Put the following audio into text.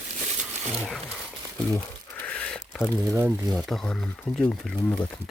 별로 다른 애란들이 왔다 가는 흔적은 별로 없는 것 같은데.